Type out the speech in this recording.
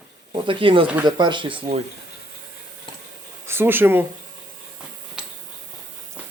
Отакий у нас буде перший слой. Сушимо.